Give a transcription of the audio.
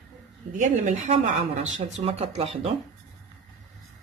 ديال الملحة ما عمراش، هانتوما كتلاحظوا.